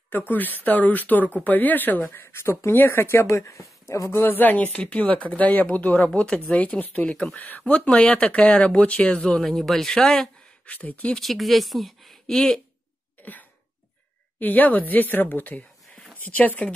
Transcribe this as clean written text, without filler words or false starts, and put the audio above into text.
Такую старую шторку повешала, чтоб мне хотя бы в глаза не слепило, когда я буду работать за этим столиком. Вот моя такая рабочая зона небольшая, штативчик здесь. И я вот здесь работаю. Сейчас, когда